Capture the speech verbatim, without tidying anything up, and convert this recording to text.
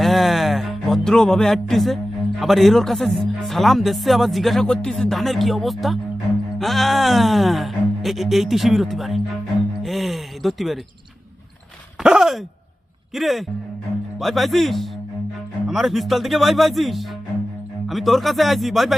হ্যাঁ, ভদ্রভাবে হাঁটতেছে, আবার এর ওর কাছে সালাম দিচ্ছে, আবার জিজ্ঞাসা করতেছে ধানের কি অবস্থা। হ্যাঁ, এই তো শিবির হতে পারে, এ ধরতে পারে। কিরে ভয় পাইছিস? আমার পিস্তল থেকে ভয় পাইছিস? আমি তোর কাছে আইছি, ভয়।